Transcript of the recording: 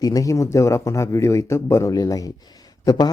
तीनही मुद्द्यावर आपण हा व्हिडिओ इथं बनवलेला आहे. तर पहा.